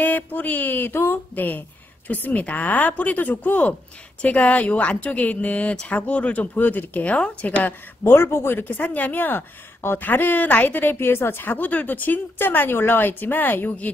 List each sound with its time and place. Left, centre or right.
0.0 s a woman's voice: left